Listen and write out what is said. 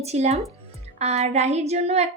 ছিলাম। আর রাহির জন্য।